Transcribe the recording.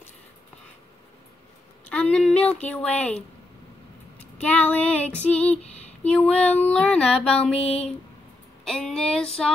I'm the Milky Way galaxy. You will learn about me in this song.